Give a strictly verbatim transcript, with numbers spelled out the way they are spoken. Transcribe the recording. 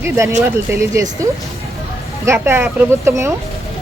ధన్యవాదాలు తెలియజేస్తూ, గత ప్రభుత్వము.